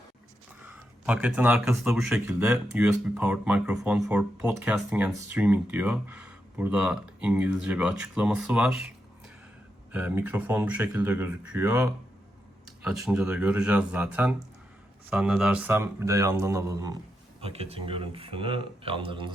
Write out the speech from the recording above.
Paketin arkası da bu şekilde. USB powered microphone for podcasting and streaming diyor. Burada İngilizce bir açıklaması var. Mikrofon bu şekilde gözüküyor. Açınca da göreceğiz zaten. Zannedersem bir de yandan alalım paketin görüntüsünü. Yanlarında.